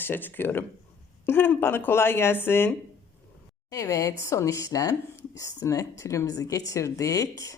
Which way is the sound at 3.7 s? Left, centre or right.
Left.